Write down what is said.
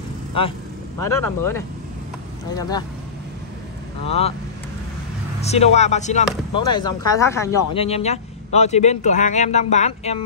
Đây, máy rất là mới này. Đây anh em nhé. Đó. Shindaiwa 395, mẫu này dòng khai thác hàng nhỏ nha anh em nhé. Rồi thì bên cửa hàng em đang bán, em.